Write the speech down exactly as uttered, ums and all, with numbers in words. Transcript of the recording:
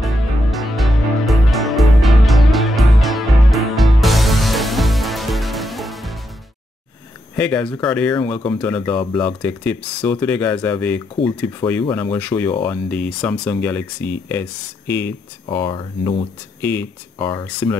Hey guys, Ricardo here and welcome to another Blog Tech Tips. So today guys, I have a cool tip for you and I'm going to show you on the Samsung Galaxy S eight or Note eight or similar.